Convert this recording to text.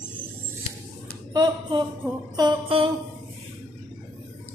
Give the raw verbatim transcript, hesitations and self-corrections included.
Oh, oh, oh, oh, oh.